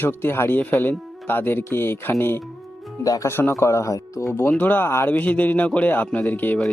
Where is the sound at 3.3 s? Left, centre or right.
Left.